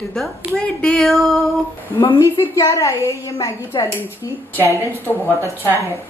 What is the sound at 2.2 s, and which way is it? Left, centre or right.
Speech, left.